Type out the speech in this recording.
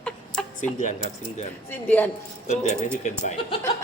สิ้นเดือนครับสิ้นเดือน สิ้นเดือน ต้นเดือนนี่ที่เป็นใบ